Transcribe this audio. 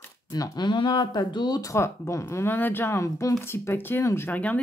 Non, on n'en aura pas d'autres. Bon, on en a déjà un bon petit paquet, donc je vais regarder.